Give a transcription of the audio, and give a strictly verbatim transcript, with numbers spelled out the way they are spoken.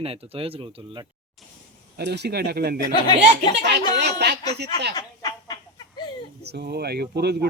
नाही तो तोच रवतो लट. अरे अशी काय टाकल्यान ते ना? सो पुरोच.